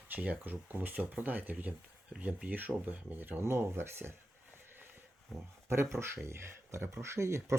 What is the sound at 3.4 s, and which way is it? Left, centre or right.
Speech, right.